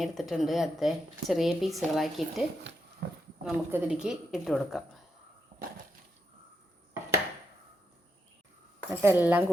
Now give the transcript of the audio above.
എടുത്തിട്ടുണ്ട്. അത് ചെറിയ പീസുകളാക്കിയിട്ട് നമുക്കിതിലേക്ക് ഇട്ട് കൊടുക്കാം. എന്നിട്ടെല്ലാം.